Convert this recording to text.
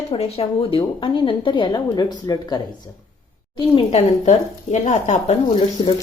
थोड्याशा होऊ देऊ आणि नंतर याला उलटसुलट करायचं. 3 मिनिटानंतर याला आता आपण उलटसुलट.